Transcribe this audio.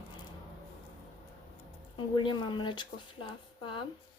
Ogólnie mam mleczko Fluffa.